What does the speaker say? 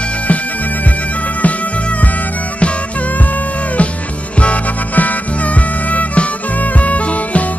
(no speech)